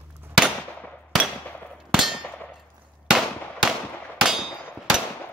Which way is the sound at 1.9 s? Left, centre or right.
Centre.